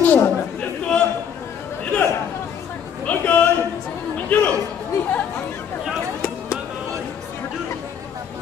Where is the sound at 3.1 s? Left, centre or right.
Left.